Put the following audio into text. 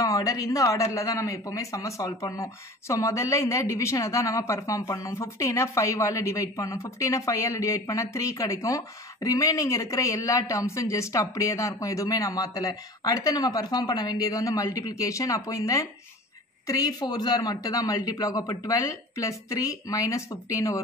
Order. இந்த ஆர்டரில் தான் நம்ம எப்போவுமே சம்ம சால்வ் பண்ணணும். ஸோ முதல்ல இந்த டிவிஷனை தான் நம்ம பர்ஃபார்ம் பண்ணணும். 15ஐ 5ஆல் டிவைட் பண்ணணும். 15ஐ 5ஆல் டிவைட் பண்ணால் 3 கிடைக்கும். ரிமைனிங் இருக்கிற எல்லா டேர்ம்ஸும் ஜஸ்ட் அப்படியே தான் இருக்கும், எதுவுமே நான் மாற்றலை. அடுத்து நம்ம பர்ஃபார்ம் பண்ண வேண்டியது வந்து மல்டிப்ளிகேஷன். அப்போ இந்த 3 4 ஆர் மட்டும் தான் மல்டிப்ள் ஆகும். அப்போ 12 + 3 - 15 வரும்.